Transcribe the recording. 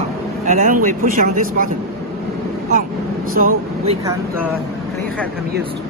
And then we push on this button on, so we can the clean head can be used.